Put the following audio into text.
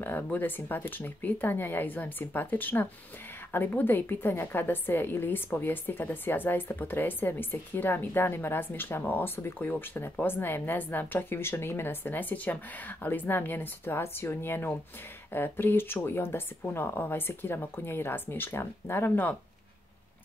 Bude simpatičnih pitanja, ja ih zovem simpatična, ali bude i pitanja kada se, ili ispovijesti, kada se ja zaista potresem i sekiram i danima razmišljam o osobi koju uopšte ne poznajem, ne znam, čak i više ni imena se ne sjećam, ali znam njenu situaciju, njenu priču i onda se puno sekiram oko nje i razmišljam. Naravno,